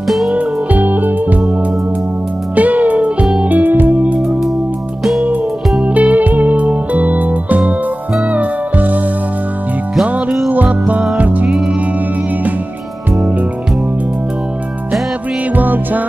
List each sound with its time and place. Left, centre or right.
0.3 s music: right
2.5 s music: right
5.8 s music: right
10.5 s music: right
15.5 s music: right